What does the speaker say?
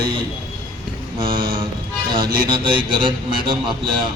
लीनाताई Garad madam आपल्या.